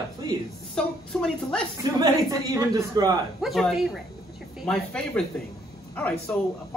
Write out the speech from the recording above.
Please. So too many to list. Too many to even describe. What's your favorite? What's your favorite? My favorite thing. All right, so.